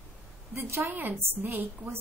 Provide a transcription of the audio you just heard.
The giant snake was